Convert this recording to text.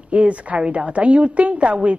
is carried out. And you think that with